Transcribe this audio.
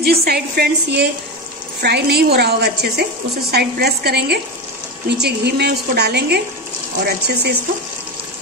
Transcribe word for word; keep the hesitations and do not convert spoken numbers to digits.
जिस side friends ये fry नहीं हो रहा होगा अच्छे से, उसे साइड प्रेस करेंगे, नीचे घी में उसको डालेंगे और अच्छे से इसको।